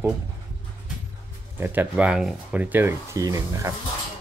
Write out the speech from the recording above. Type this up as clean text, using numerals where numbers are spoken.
ปุ๊บ เดี๋ยวจัดวางเฟอร์นิเจอร์อีกทีหนึ่งนะครับ